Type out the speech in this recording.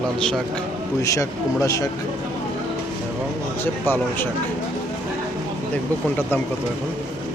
লাল শাক, পুঁই শাক, কুমড়া শাক এবং হচ্ছে পালং শাক। দেখবো কোনটার দাম কত এখন।